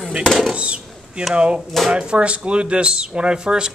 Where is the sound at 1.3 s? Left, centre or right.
Right.